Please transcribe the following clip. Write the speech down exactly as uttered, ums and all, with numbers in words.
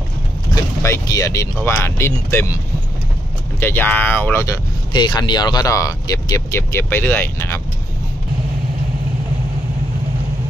ขึ้นไปเกี่ยดินเพราะว่าดินเต็ม มันจะยาวเราจะเทคันเดียวแล้วก็เก็บเก็บเก็บเก็บไปเรื่อยนะครับ